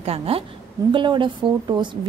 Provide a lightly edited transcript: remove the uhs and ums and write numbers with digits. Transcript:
இருக்காங்க. உங்களோட ஃபோட்டோஸ்,